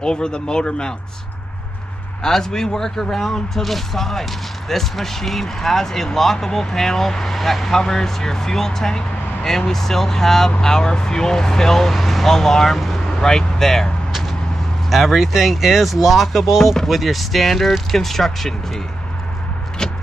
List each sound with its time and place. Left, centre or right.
0.0 s speech: centre
2.2 s speech: centre
14.9 s speech: centre
19.8 s a sound: centre